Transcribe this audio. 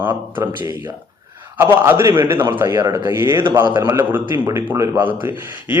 മാത്രം ചെയ്യുക. അപ്പോൾ അതിനുവേണ്ടി നമ്മൾ തയ്യാറെടുക്കുക. ഏത് ഭാഗത്തായാലും നല്ല വൃത്തിയും വെടിപ്പുള്ള ഒരു ഭാഗത്ത് ഈ